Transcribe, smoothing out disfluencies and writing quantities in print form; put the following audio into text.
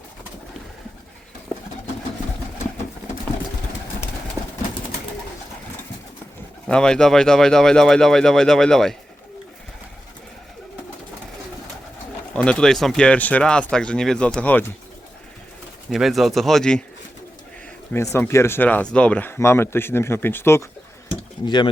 Dawaj, dawaj, dawaj, dawaj, dawaj, dawaj, dawaj, dawaj, dawaj. One tutaj są pierwszy raz, także nie wiedzą, o co chodzi. Nie wiedzą, o co chodzi, więc są pierwszy raz. Dobra, mamy tutaj 75 sztuk. Idziemy.